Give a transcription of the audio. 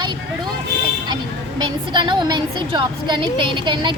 ఇప్పుడు I mean men's కానీ women's jobs కానీ దేనికైనా.